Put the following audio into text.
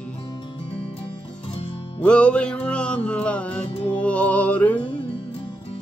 Well, they run like water.